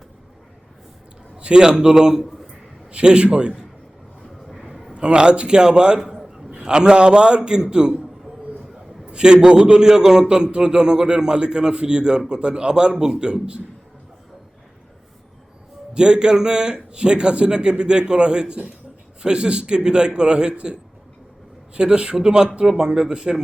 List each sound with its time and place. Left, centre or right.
1.4 s a man's voice: right
4.7 s a sound: centre
4.9 s a man's voice: right
6.0 s a sound: centre
6.7 s a man's voice: right
9.0 s a man's voice: right
16.0 s a man's voice: right
21.8 s a man's voice: right